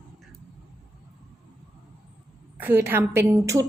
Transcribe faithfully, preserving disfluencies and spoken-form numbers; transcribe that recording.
คือทำเป็นชุด